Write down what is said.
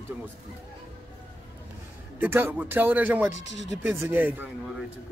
Taura shamwari, tipedze nyaya yedu. Fine, alright.